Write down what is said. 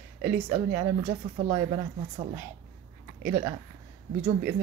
اللي يسألوني على المجفف، والله يا بنات ما تصلح إلى الآن، بيجون بإذن.